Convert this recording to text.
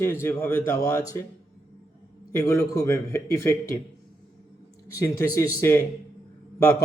যেভাবে দেওয়া আছে, এগুলো খুব ইফেক্টিভ সিনথেসিসে বা।